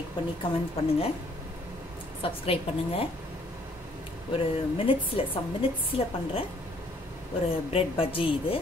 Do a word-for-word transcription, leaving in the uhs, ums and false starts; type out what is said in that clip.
பண்ணி கமெண்ட் பண்ணுங்கள், சப்ஸ்கிரைப் பண்ணுங்கள். ஒரு மினிட்ஸில் சம் மினிட்ஸில் பண்ணுற ஒரு பிரெட் பஜ்ஜி இது.